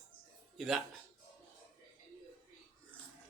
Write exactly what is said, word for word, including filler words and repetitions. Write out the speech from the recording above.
இதுதான்.